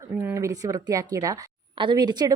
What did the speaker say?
വിരിച്ച് വൃത്തിയാക്കിയതാണ്. അത് വിരിച്ചിടും.